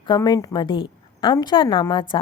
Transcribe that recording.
कमेंटमध्ये आमच्या नामाचा.